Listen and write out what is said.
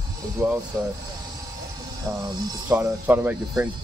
as well. So just trying to make your friends.